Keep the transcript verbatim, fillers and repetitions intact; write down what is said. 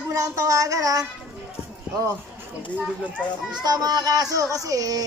Mo na ang tawagan ha. Oh. Kamusta mga kaso? Kasi.